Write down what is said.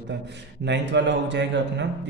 Ninth वाला हो जाएगा अपना।